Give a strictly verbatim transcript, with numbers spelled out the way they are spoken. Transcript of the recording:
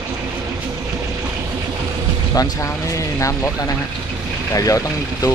ตอนเช้านี่น้ำลดแล้วนะฮะ แต่เดี๋ยวต้องดู